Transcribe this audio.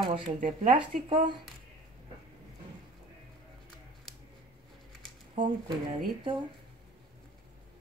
El de plástico con cuidadito.